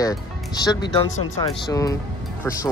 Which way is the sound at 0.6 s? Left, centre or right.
Centre.